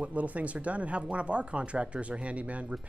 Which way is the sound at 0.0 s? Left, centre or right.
Right.